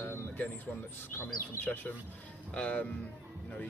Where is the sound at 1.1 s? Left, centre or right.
Left.